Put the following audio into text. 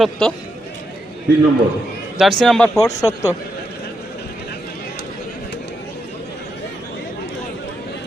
সত্য। 3 নম্বর। Jersey number 4 সত্য।